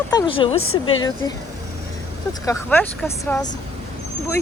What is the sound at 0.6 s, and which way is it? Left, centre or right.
Speech, left.